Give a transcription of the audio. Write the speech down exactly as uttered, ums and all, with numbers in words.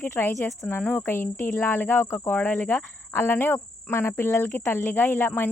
Try చేస్తున్నాను. ఒక ఇంటి ఇల్లాలుగా, ఒక కోడలుగా, అలానే మన పిల్లలకి తల్లిగా ఇలా.